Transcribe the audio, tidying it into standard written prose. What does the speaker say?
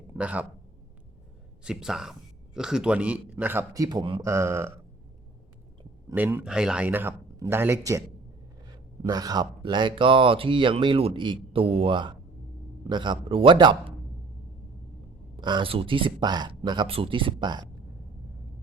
นะครับ 13 ก็คือตัวนี้นะครับที่ผม เน้นไฮไลท์นะครับ ได้เลข 7 นะครับ และก็ที่ยังไม่หลุดอีกตัว นะครับ หรือว่าดับ สูตรที่ 18 นะครับ สูตรที่ 18